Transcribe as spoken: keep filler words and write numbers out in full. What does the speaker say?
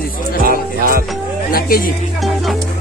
ভাগ ভাগ না কেজি।